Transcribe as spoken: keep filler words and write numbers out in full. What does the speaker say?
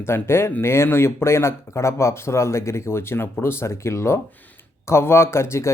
అంటే నేను ఎప్పుడైనా కడప అప్సరాల దగ్గరికి వచ్చినప్పుడు సర్కిల్లో కవ్వా కర్జికాయ.